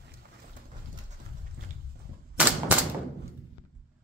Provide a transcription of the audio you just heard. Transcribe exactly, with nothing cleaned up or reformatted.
(no speech)